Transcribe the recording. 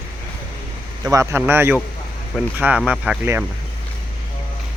แต่ว่าท่านนายกเพิ่นพามาพักแรมนะครับ